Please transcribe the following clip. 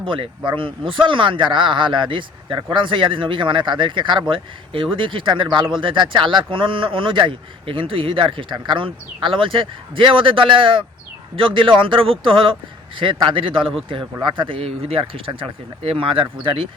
বলে, বরং মুসলমান যারা আহলে হাদিস, যারা কোরআন সহিহ হাদিস নবীকে মানে, তাদেরকে খারাপ বলে। ইহুদি খ্রিস্টানদের ভালো বলতে চাচ্ছে আল্লাহর কোন অনুযায়ী এ কিন্তু ইহুদি আর খ্রিস্টান। কারণ আল্লাহ বলছে যে ওদের দলে যোগ দিল, অন্তর্ভুক্ত হলো, সে তাদেরই দলভুক্ত হয়ে পড়লো। অর্থাৎ এই ইহুদি আর খ্রিস্টান ছাড়া কেউ না। এ মাজার পূজারি।